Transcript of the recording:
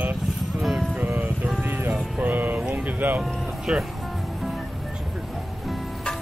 四个 tortilla for one gazelle. Sure.